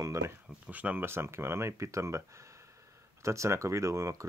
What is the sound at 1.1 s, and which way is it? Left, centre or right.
Speech, right.